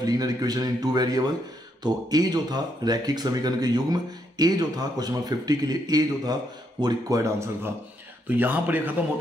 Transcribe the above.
Linear equation in two variable. तो ए जो था रैखिक समीकरण के युग्म, ए जो था क्वेश्चन नंबर 50 के लिए ए जो था वो रिक्वायर्ड आंसर था। तो यहां पर यह खत्म होता।